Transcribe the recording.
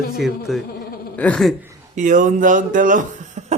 शिरतोय येऊन जाऊन त्याला.